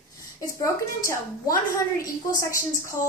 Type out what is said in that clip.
It's broken into 100 equal sections called